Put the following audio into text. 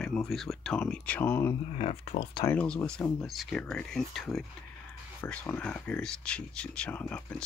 Movies with Tommy Chong. I have 12 titles with him. Let's get right into it. First one I have here is Cheech and Chong Up in